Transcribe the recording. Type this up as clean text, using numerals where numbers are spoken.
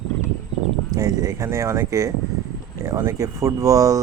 এই যে এখানে অনেকে অনেকে ফুটবল।